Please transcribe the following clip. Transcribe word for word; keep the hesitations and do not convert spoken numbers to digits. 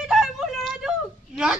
মোৰ ল'ৰাটোক।